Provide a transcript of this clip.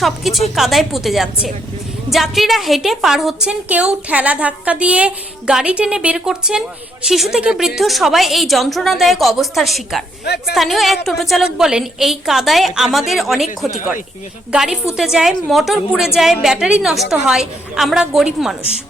সবকিছুই কাদায় পুঁতে যাচ্ছে। যাত্রীরা হেঁটে পার হচ্ছেন, কেউ ঠেলা ধাক্কা দিয়ে গাড়ি টেনে বের করছেন। শিশু থেকে বৃদ্ধ সবাই এই যন্ত্রণাদায়ক অবস্থার শিকার। স্থানীয় এক টোটো চালক বলেন, এই কাদায় আমাদের অনেক ক্ষতি করে। গাড়ি পুঁতে যায়, মোটর পুড়ে যায়, ব্যাটারি নষ্ট হয়। আমরা গরিব মানুষ।